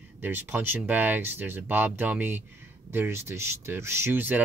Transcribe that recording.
There's punching bags, there's a bob dummy, there's the shoes that